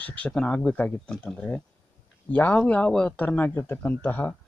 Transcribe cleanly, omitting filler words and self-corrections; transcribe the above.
ಶಿಕ್ಷಕನಾಗಬೇಕಾಗಿತ್ತಂತಂದರೆ ಯಾವ ಯಾವ ಥರನಾಗಿರ್ತಕ್ಕಂತಹ.